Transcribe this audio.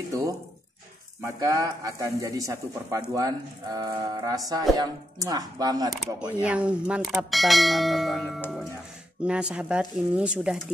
Itu maka akan jadi satu perpaduan rasa yang mwah banget pokoknya. Yang mantap banget. Mantap banget pokoknya. Nah sahabat, ini sudah.